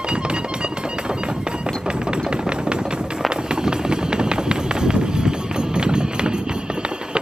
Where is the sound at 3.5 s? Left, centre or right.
Right.